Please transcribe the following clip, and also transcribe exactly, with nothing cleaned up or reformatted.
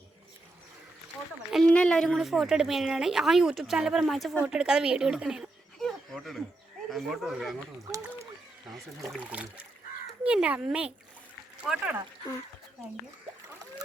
എന്നെ എല്ലാവരും കൂടെ ഫോട്ടോ എടുക്കുന്നതാണ്. ആ യൂട്യൂബ് ചാനൽ പ്രമാണിച്ച് ഫോട്ടോ എടുക്കാതെ വീഡിയോ എടുക്കണേണ്. ഫോട്ടോ എടുക്കാം. അങ്ങോട്ട് നോക്ക്, അങ്ങോട്ട് നോക്ക്. എന്റെ അമ്മേ. ഫോട്ടോടാ. ആ. Thank you.